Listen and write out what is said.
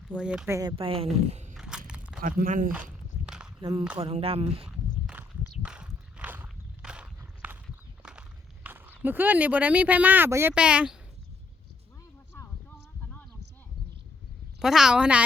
ผัวยายแปรไปอัน ขอดมัน นำพ่อน้องดำ เมื่อคืนนี่บ่ได้มีไผมาบ่ยายแปร พ่อเฒ่าหั่นใด